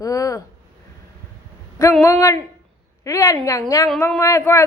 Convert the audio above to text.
ถึงมึงอันเรียนอย่างยังมากมายก้อย